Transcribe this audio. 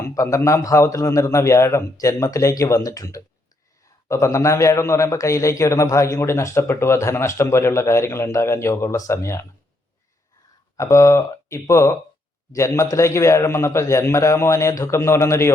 12-ാം ഭാവത്തിൽ നിന്നിരുന്ന വ്യാഴം ജന്മത്തിലേക്ക് വന്നിട്ടുണ്ട്. അപ്പോൾ 12-ാം വ്യാഴം എന്ന് പറയുമ്പോൾ കയ്യിലേക്ക് വരുന്ന ഭാഗ്യം കൂടി നഷ്ടപ്പെട്ടു, ധനനഷ്ടം പോലെയുള്ള കാര്യങ്ങൾ ഉണ്ടാകാൻ യോഗമുള്ള സമയമാണ്. അപ്പോൾ ഇപ്പോൾ ജന്മത്തിലേക്ക് വ്യാഴം വന്നപ്പോൾ ജന്മരാമോ അനേ ദുഃഖം എന്ന് പറയുന്നൊരു